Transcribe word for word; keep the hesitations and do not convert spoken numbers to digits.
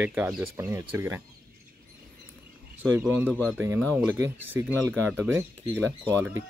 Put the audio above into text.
Adjust பண்ணி வச்சுருக்கிறேன். So இப்போ வந்து பார்த்தீங்கன்னா உங்களுக்கு சிக்னல் காட்டுது, கீழே குவாலிட்டி.